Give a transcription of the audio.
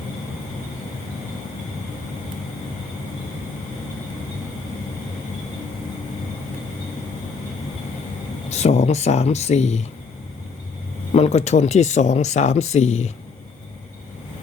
2 3 4มันก็ชนที่2 3 4